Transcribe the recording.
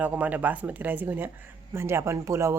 नको, माझ्या बासमती राईस घेऊन या, म्हणजे आपण पुलाव.